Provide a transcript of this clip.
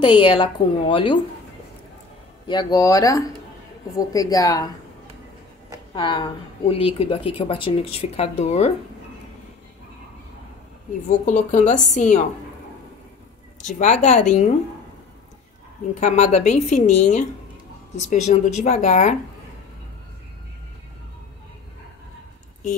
Untei ela com óleo e agora eu vou pegar o líquido aqui que eu bati no liquidificador e vou colocando assim, ó, devagarinho, em camada bem fininha, despejando devagar.